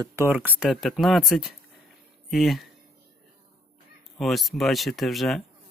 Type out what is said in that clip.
Torx T15 і ось бачите вже.